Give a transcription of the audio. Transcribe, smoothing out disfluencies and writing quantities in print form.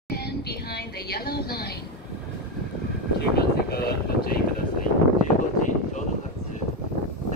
Stand behind the yellow line. 9番線側ご注意ください。15時ちょうど発。